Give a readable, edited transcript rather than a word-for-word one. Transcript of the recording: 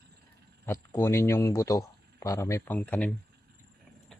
At kunin yung buto para may pangtanim.